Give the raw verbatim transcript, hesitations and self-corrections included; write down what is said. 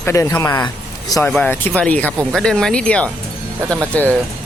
ก็เดินเข้ามาซอยทิพวารีครับผมก็เดินมานิดเดียว ก็จะมาเจอ